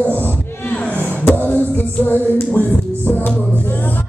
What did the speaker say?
That is to say, we've examined him.